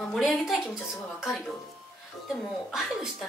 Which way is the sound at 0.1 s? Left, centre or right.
Centre.